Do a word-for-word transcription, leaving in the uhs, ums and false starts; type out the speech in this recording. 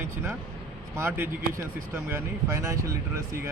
Smart education system కానీ, financial literacy.